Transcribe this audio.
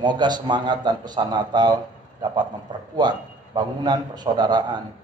Semoga semangat dan pesan Natal dapat memperkuat bangunan persaudaraan.